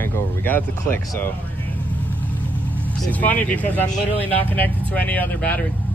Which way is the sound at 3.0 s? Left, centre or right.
Centre.